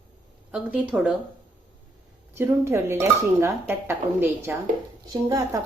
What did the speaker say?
अगदी थोडं चिरून ठेवलेल्या शेंगा त्यात टाकून द्यायच्या. शेंगा आता.